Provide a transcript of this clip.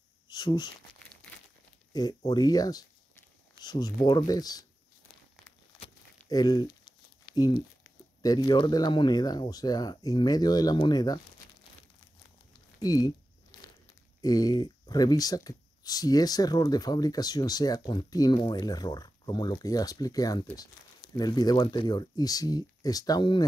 Sus orillas, sus bordes, el interior de la moneda, o sea, en medio de la moneda, y revisa que si ese error de fabricación sea continuo el error, como lo que ya expliqué antes en el video anterior. Y si está un